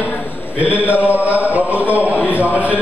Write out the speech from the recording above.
వెళ్ళిన తర్వాత ప్రభుత్వం ఈ సమస్య.